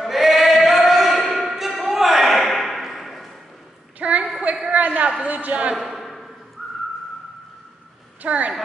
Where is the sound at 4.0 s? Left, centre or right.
Right.